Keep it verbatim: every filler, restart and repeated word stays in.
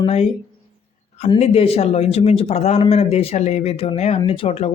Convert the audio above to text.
ఉన్నాయి. అన్ని దేశాల్లో, ఇంచుమించు ప్రధానమైన దేశాలు ఏవైతే ఉన్నాయో అన్ని చోట్ల.